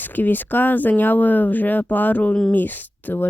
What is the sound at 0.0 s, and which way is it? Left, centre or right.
Speech, left.